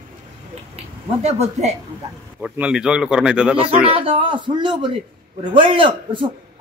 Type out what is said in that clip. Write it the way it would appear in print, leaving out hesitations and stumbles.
ಮತ್ತೆ ಬತ್ತೆ ಅಂತ. ಒಟ್ಟಿನಲ್ಲಿ ನಿಜವಾಗ್ಲೂ ಕೊರೋನಾ ಇದ್ದದ ಸುಳ್ಳು? ಅದು ಸುಳ್ಳು, ಬರೀ ಬರೀ ಒಳ್ಳು.